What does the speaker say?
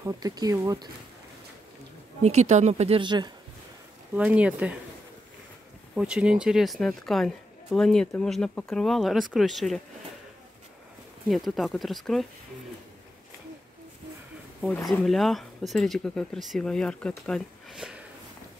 Вот такие вот. Никита, а ну подержи. Планеты. Очень интересная ткань. Планеты. Можно покрывало. Раскрой шире. Нет, вот так вот раскрой. Вот земля. Посмотрите, какая красивая, яркая ткань.